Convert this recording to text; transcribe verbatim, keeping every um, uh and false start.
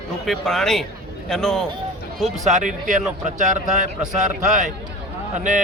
રૂપી પ્રાણી એનો ખૂબ સારી રીતે એનો પ્રચાર થાય, પ્રસાર થાય અને.